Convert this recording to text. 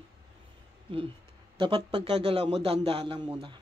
Dapat pagkagalaw mo, dahan-dahan lang muna.